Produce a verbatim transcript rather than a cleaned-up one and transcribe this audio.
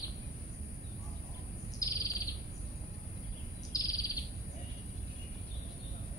(no speech)